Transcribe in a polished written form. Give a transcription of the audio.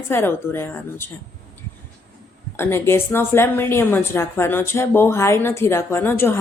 ફેરવતું રહેવાનું છે અને ગેસનો ફ્લેમ મીડિયમ જ રાખવાનો છે, બહુ હાઈ નથી રાખવાનો. જો.